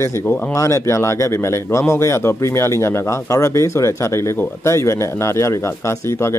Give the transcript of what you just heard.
င်းဆီကိုအငှားနဲ့ပြန်လာခဲ့ပေမဲ့လည်းလွမ်းမောခဲ့ရသောပရီးမီးယားလိညများကဂါရက်ဘေးဆိုတဲ့ချာတိတ်လေးကိုအသက်အရွယ်နဲ့အနာတရားတွေကကာစီးသွားခဲ့။